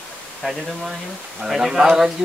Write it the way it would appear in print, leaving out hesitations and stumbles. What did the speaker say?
රජතුමා එහෙම? වලගම්බා රජු.